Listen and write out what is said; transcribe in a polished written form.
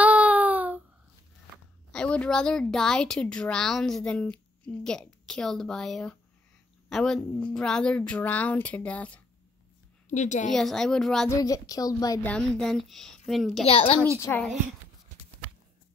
I would rather die to drown than get killed by you. I would rather drown to death. You're dead. Yes, I would rather get killed by them than even get Yeah, let me try. touched by you.